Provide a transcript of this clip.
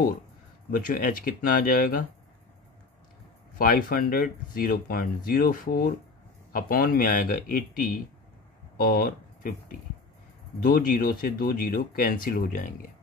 बच्चों, एच कितना आ जाएगा? 500 0.04 अपॉन में आएगा 80 और 50। दो जीरो से दो जीरो कैंसिल हो जाएंगे।